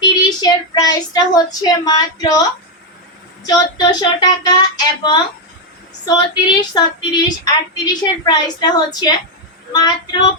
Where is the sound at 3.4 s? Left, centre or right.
Centre.